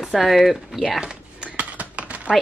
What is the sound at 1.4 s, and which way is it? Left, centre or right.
Typing, right.